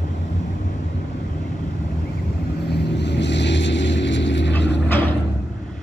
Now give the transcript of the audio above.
(no speech)